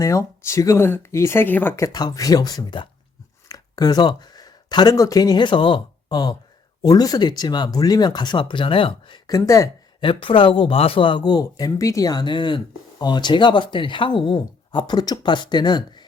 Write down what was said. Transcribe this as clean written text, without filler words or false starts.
지금은 이 세 개밖에 답이 없습니다. 그래서 다른 거 괜히 해서 오를 수도 있지만 물리면 가슴 아프잖아요. 근데 애플하고 마소하고 엔비디아는 제가 봤을 때는 향후 앞으로 쭉 봤을 때는